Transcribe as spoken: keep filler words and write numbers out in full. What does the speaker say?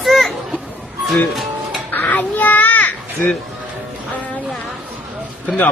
쓰. 아니야. 쓰. 아니야. 근데.